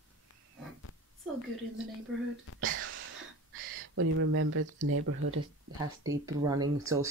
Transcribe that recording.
It's all good in the neighborhood. When you remember the neighborhood has deep running social.